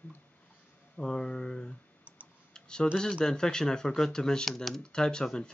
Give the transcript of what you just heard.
Or so this is the infection. I forgot to mention the types of infection.